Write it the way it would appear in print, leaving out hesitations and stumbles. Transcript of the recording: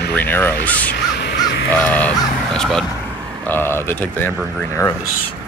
Green arrows. Nice bud. They take the amber and green arrows.